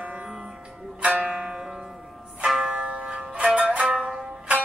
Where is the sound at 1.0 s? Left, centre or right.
Right.